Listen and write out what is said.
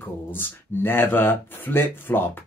Never flip-flop.